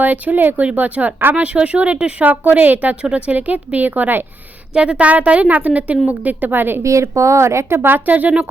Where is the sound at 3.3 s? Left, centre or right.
Right.